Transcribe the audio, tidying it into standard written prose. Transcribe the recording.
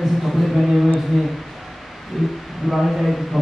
ऐसे कपड़े पहने हुए हैं उसने, एक पुराने टाइप के।